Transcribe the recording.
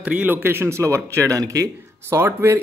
3 లొకేషన్స్లో work చేయడానికి software.